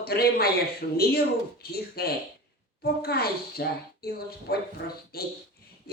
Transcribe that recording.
Отримаєш міру втіхи. Покайся, і Господь простить.